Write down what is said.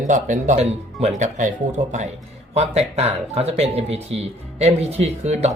Dot เป็น dot เป็นเหมือนกับ HIFU ทั่วไป ความแตกต่างเขาจะเป็น MPT MPT คือ dot.